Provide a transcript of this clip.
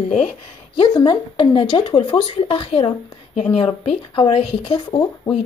يضمن النجاة والفوز في الآخرة، يعني ربي هو رايح يكافئه.